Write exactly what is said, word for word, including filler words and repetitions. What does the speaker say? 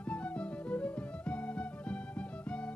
(no speech)